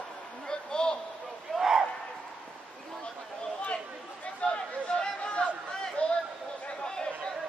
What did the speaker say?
Good ball.